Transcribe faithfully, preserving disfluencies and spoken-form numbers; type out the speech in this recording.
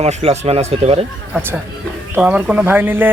মাস plus minus হতে পারে। আচ্ছা, তো আমার কোনো ভাই নিলে।